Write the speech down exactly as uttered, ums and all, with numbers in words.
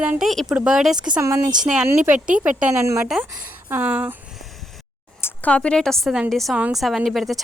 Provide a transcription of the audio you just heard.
అంటే ఇప్పుడు బర్త్డేస్కి సంబంధించినవి అన్నీ పెట్టి పెట్టాను అనమాట. కాపీరైట్ వస్తుందండి సాంగ్స్ అవన్నీ పెడితే.